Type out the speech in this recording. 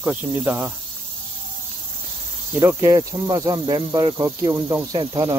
것입니다. 이렇게 천마산 맨발 걷기 운동센터는